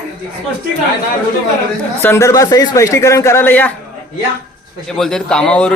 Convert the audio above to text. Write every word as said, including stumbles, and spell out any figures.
संदर्भासहित स्पष्टीकरण करायला या. हे बोलते कामावरून.